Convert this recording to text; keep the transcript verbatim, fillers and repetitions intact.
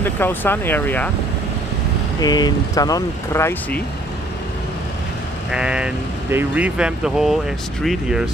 The Khao San area in Thanon Kraisi, and they revamped the whole street here.